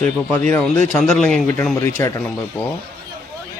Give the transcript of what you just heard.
So இப்போ பார்த்தீங்கன்னா வந்து சந்திரலிங்கம் கிட்ட நம்ம ரீச் ஆகிட்டோம் நம்ம இப்போது.